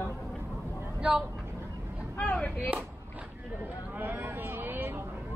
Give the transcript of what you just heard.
用。Hello，Ricky。